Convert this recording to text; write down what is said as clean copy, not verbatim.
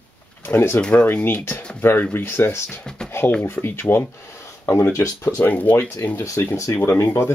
And it's a very neat, very recessed hole for each one. I'm going to just put something white in just so you can see what I mean by this.